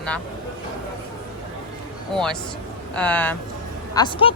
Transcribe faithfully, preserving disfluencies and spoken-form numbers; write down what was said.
Ось. Е, а скільки?